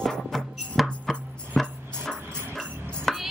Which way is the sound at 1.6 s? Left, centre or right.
Centre.